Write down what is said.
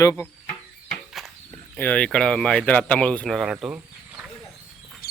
ఇక్కడ మా ఇద్దరు అత్తమ్మలు కూర్చున్నారు అన్నట్టు.